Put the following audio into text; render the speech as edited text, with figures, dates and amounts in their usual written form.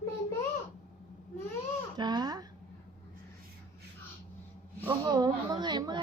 แม่แม่ แม่ จ้า โอ้โห เมื่อยเมื่อย